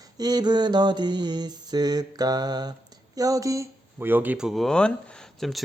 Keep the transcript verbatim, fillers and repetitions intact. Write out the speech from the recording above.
입은 어디 있을까? 여기 뭐 여기 부분 좀.